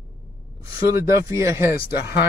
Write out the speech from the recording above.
Philadelphia has the